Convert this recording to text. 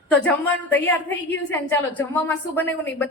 તો જમવાનું તૈયાર થઈ ગયું છે અને ચાલો જમવામાં શું બનાવ્યું ને.